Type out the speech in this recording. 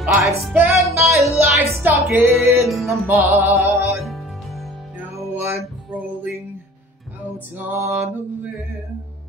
I've spent my life stuck in the mud. Now I'm crawling out on a limb.